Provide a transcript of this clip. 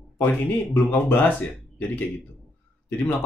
Poin ini belum kamu bahas ya. Jadi kayak gitu. Jadi melakukan